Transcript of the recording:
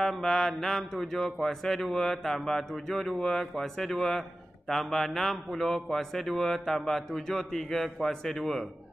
Tambah 67 kuasa 2 tambah 72 kuasa 2 tambah 60 kuasa 2 tambah 73 kuasa 2.